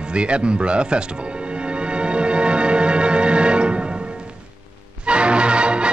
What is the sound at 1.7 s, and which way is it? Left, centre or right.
Music, right.